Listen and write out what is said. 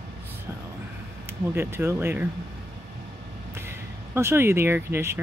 So we'll get to it later. I'll show you the air conditioner.